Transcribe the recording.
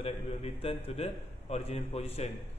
That it will return to the original position.